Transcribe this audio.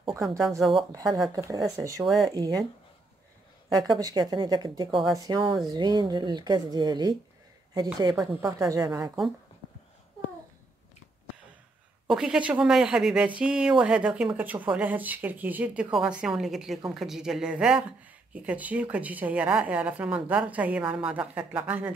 وكنبدا نزوق بحال هكا في الكاس عشوائيا هكا باش كيعطيني داك ال décoration زوين للكاس ديالي. هذه حتى بغيت نبارطاجيها معكم. وكي كتشوفوا معايا حبيباتي، وهذا كما كتشوفوا على هذا الشكل كيجي ال décoration اللي قلت لكم، كتجي ديال le verre كي كتجي، وكتجي حتى هي رائعة في المنظر، حتى هي مع المذاق كتلاقى هنا.